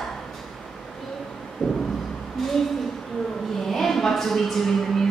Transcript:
Music room. Yeah, and what do we do in the